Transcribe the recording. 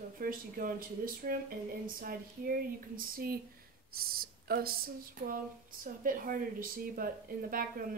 So first you go into this room, and inside here you can see us as well. It's a bit harder to see, but in the background.